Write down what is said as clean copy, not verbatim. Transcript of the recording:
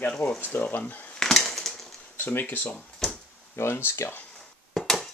Garderobsdörren så mycket som jag önskar.